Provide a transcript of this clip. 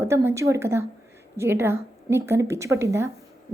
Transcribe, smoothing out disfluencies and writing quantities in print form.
వద్ద మంచివాడు కదా. ఏంట్రా నీకు కానీ పిచ్చి పట్టిందా?